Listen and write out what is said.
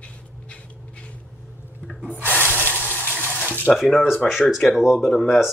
So if you notice, my shirt's getting a little bit of a mess.